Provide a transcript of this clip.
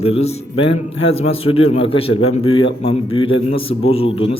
Ben her zaman söylüyorum arkadaşlar, ben büyü yapmam, büyülerin nasıl bozulduğunu